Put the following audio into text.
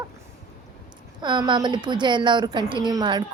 ಮಾಮೂಲಿ ಪೂಜೆ ಎಲ್ಲ ಅವರು ಕಂಟಿನ್ಯೂ.